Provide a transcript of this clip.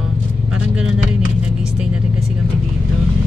Parang gano'n na rin eh. Nag-stay na rin kasi kami dito.